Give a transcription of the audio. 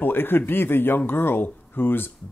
It could be the young girl whose